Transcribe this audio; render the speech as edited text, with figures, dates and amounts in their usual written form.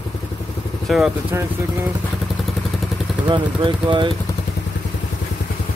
Check out the turn signals, the running brake light.